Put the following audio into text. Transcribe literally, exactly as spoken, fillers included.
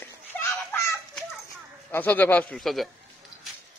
ହଁ, ସଜା, ଫାଷ୍ଟରୁ ସଜା।